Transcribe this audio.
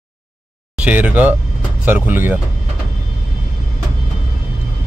शेर का सर खुल गया।